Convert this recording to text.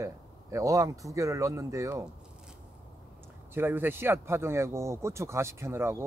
어항 두 개를 넣었는데요. 제가 요새 씨앗 파종하고 고추 가식해느라고.